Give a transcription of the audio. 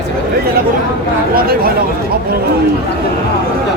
এই এলা গরু ভয় লাগে সব বড়।